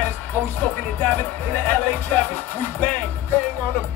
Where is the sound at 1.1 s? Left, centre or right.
Left.